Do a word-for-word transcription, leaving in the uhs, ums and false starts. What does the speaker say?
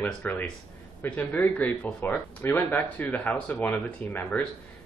List release, which I'm very grateful for. We went back to the house of one of the team members.